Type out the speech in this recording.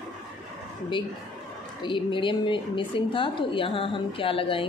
Big, तो ये medium में मिसिंग था, तो यहाँ हम क्या लगाएंगे?